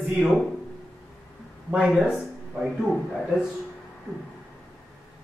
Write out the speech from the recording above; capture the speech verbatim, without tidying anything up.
zero minus y two, that is two.